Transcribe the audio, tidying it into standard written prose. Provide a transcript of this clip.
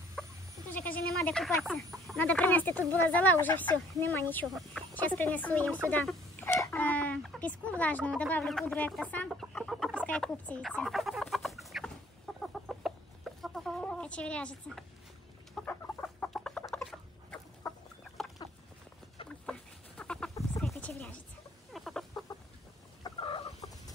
Тут уже, каже, нема де купатися. Надо принести, тут була зола, уже все, нема нічого. Зараз принесу їм сюди піску влажного, добавлю пудру Ектосан, і пускай купцюються. Кочевряжется. Вот так. Пускай кочевряжется.